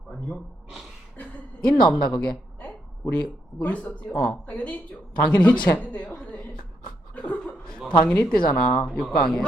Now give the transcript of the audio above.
아니요. 있나 없나 그게? 네? 우리 Birth cert요? 어. 당연히 있죠. 당연히 있지. 있는데요. 네. 당연히 있대잖아. 6강에.